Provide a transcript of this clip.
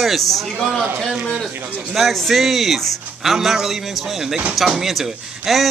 You going on 10 minutes. Maxis. I'm not really even explaining. They keep talking me into it. And.